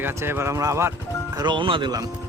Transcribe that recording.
ঠিক আছে, এবার আমরা আবার রওনা দিলাম।